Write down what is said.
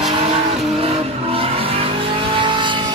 (no speech)